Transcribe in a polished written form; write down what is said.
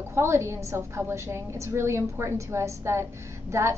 Quality in self-publishing, it's really important to us that that